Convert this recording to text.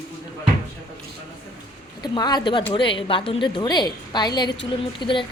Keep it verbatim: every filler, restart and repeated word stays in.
একটা মার দেবা ধরে, বাঁধন ধরে পাইলে আগে চুলের মুটকি ধরে।